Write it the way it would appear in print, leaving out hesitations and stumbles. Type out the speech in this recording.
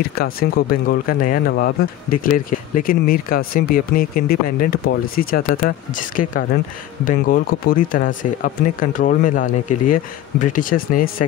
कासिम को बंगाल का नया नवाब डिक्लेयर किया। लेकिन मीर कासिम भी अपनी एक इंडिपेंडेंट पॉलिसी चाहता था, जिसके कारण बंगाल को पूरी तरह से अपने कंट्रोल में लाने के लिए ब्रिटिशर्स ने।